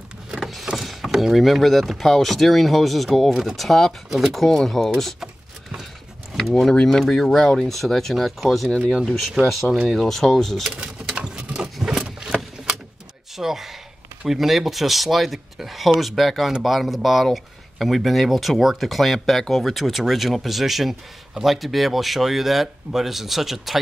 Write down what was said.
And remember that the power steering hoses go over the top of the coolant hose. You want to remember your routing so that you're not causing any undue stress on any of those hoses. So we've been able to slide the hose back on the bottom of the bottle, and we've been able to work the clamp back over to its original position. I'd like to be able to show you that, but it's in such a tight